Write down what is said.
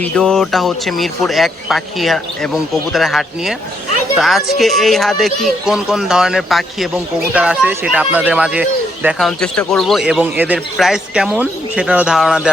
ভিডিওটা হচ্ছে মিরপুর এক পাখি এবং কবুতরের হাট নিয়ে। তো আজকে এই হাটে কি কোন কোন ধরনের পাখি এবং কবুতর আছে সেটা আপনাদের মাঝে দেখানোর চেষ্টা করব এবং এদের প্রাইস কেমন সেটারও ধারণা দেওয়ার।